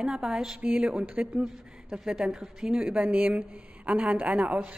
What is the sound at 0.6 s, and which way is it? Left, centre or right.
Speech, right.